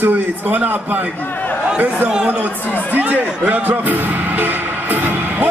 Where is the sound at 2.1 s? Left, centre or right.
Centre.